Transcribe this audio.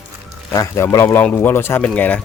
อ่ะเดี๋ยวมาลองดูว่ารสชาติเป็นไงนะ